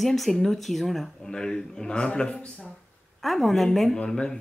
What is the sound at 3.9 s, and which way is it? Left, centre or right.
Speech, centre.